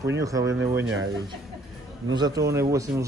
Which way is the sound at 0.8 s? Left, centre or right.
Right.